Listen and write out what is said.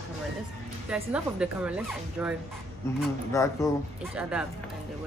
Camera. Guys, enough of the camera. Let's enjoy Guys, so each other and the.